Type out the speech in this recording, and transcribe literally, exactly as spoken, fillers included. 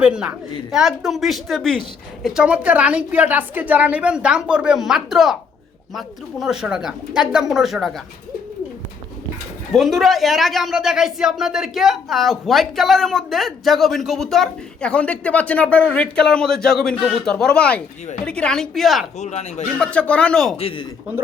না, জি, জি। একদম বিশতে বিশ। এই চমৎকার রানিং পিয়ার আজকে যারা নেবেন দাম পড়বে মাত্র মাত্র পনেরোশো টাকা, একদম পনেরোশো টাকা। বন্ধুরা, এর আগে আমরা দেখাইছি আপনাদেরকে হোয়াইট কালারের মধ্যে জ্যাকোবিন কবুতর, এখন দেখতে পাচ্ছেন আপনারা রেড কালারের মধ্যে জ্যাকোবিন কবুতর। বড় ভাই, জি ভাই। এটা কি running pair? Full running ভাই। ডিম বাচ্চা করানো? জি জি জি। বন্ধুরা।